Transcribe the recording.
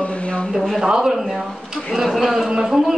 거든요. 근데 오늘 나와버렸네요. 오늘 공연은 정말 성공.